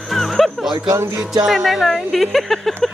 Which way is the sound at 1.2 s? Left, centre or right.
Centre.